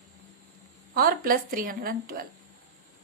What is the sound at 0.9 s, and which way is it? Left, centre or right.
A woman's voice, right.